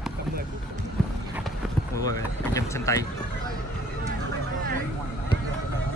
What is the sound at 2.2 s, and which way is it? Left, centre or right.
Speech, centre.